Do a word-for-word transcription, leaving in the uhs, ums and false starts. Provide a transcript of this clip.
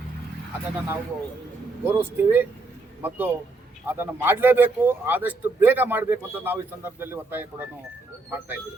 ಅದನ್ನು ನಾವು ಗೌರವಿಸ್ತೀವಿ ಮತ್ತು ಅದನ್ನು ಮಾಡಲೇಬೇಕು, ಆದಷ್ಟು ಬೇಗ ಮಾಡಬೇಕು ಅಂತ ನಾವು ಈ ಸಂದರ್ಭದಲ್ಲಿ ಒತ್ತಾಯ ಕೂಡ ಮಾಡ್ತಾ ಇದ್ದೀವಿ.